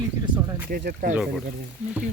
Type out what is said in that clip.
तिकडे सोडायला. त्याच्यात काय जवळ. पलीकडे?